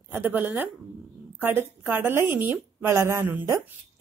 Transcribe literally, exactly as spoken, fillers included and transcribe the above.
അതുപോലെ തന്നെ കട കടല ഇനിയും വളരാനുണ്ട്.